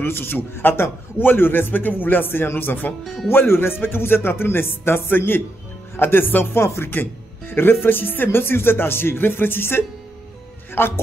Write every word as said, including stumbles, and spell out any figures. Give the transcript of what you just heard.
Réseaux sociaux. Attends, où est le respect que vous voulez enseigner à nos enfants? Où est le respect que vous êtes en train d'enseigner à des enfants africains? Réfléchissez, même si vous êtes âgé, réfléchissez. À